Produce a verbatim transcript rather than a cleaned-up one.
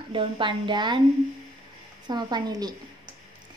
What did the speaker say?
Daun pandan sama vanili.